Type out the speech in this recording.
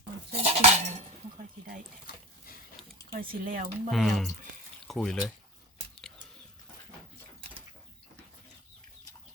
ใส่สิ่งไหนมันค่อยสิได้ ค่อยสิแล้วมันบ่แล้ว คุยเลย